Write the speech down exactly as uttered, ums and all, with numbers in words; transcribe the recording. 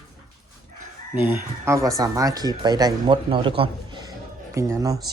นี่เราก็สามารถขี่ไปได้หมดเนาะทุกคน เป็นหยังเนาะ。